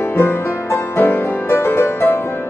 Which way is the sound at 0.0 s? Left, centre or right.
Left.